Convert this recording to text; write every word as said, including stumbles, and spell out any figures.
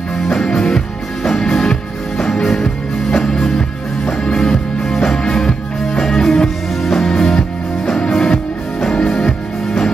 (no speech)